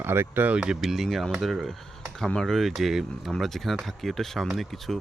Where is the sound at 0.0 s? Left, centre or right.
Right.